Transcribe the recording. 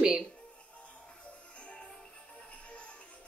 Mean?